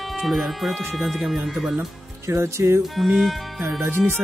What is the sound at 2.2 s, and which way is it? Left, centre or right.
Speech, right.